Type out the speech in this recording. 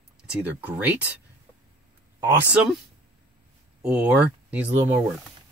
It's either great, awesome, or needs a little more work.